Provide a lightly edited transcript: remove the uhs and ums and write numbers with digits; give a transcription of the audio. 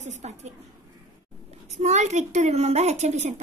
Pathway. Small trick to remember HMP shunt.